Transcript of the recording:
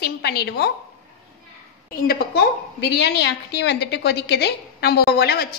Sim பண்ணிடுவோம். இந்த பக்கம் பிரியாணி அக்னி வந்துட்டு கொதிக்குது. நம்ம ஒலை வச்சு.